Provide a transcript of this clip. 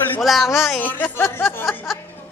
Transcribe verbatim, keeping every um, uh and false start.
Wala nga eh. Sorry, sorry, sorry.